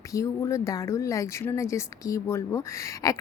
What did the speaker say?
ভিউগুলো দারুণ লাগছিল না, জাস্ট কী বলবো। এক।